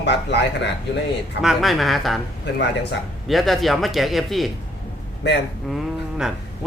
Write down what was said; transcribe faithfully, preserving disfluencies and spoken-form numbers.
บัติหลายขนาดอยู่ในถ้ำ มากมายมหาศาล เพิ่นว่าจังซั่น เดี๋ยวจะเสียมาแจก FC แม่น อืมนั่น